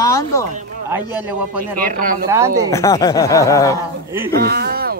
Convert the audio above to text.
Ay, ya le voy a poner otro más grande.